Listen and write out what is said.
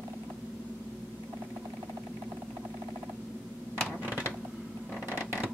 (no speech)